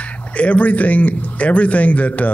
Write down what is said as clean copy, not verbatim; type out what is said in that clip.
Everything that